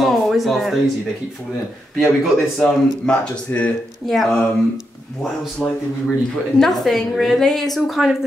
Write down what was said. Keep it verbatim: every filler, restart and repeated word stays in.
Bath Small, isn't it? Daisy, they keep falling in. But yeah, we got this um, mat just here. Yeah. Um, what else like did we really put in? Nothing, Nothing really. It's all kind of the